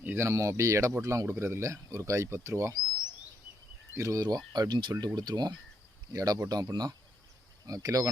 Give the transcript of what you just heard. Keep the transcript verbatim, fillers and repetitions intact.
இதை நம்ம அப்படியே எடை போட்டுலாம் கொடுக்குறதில்ல. ஒரு காய் பத்து ரூபா, இருபது ரூபா அப்படின்னு சொல்லிட்டு கொடுத்துருவோம். எடை போட்டோம் அப்படின்னா கிலோ.